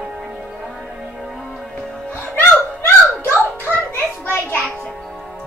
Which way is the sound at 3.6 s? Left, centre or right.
Left.